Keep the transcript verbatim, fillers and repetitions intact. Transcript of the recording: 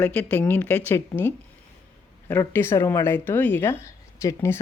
ತೆಂಗಿನಕಾಯಿ ಚಟ್ನಿ. ರೊಟ್ಟಿ ಸರ್ವ್ ಮಾಡಾಯಿತು, ಈಗ ಚಟ್ನಿ.